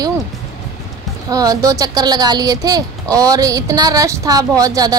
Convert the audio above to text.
हूँ। दो चक्कर लगा लिए थे और इतना रश था, बहुत ज़्यादा।